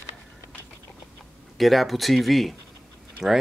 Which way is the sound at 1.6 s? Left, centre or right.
Centre.